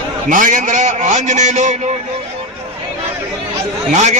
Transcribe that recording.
Nagendra Anjaneyulu.